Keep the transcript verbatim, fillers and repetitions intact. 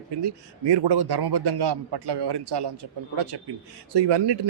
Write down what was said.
చెప్పింది. మీరు కూడా ధర్మబద్ధంగా ఆమె పట్ల వ్యవహరించాలని చెప్పని కూడా చెప్పింది. సో ఇవన్నిటిని.